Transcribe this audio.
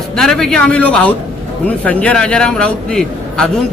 असणाऱ्यापैकी आम्ही लोक आहोत. म्हणून संजय राजाराम राऊतनी अजून.